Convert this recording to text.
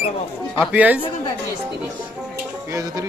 আর পেঁয়াজ? পেঁয়াজ।